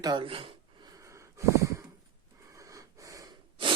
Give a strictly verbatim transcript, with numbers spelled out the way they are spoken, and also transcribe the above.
Далі.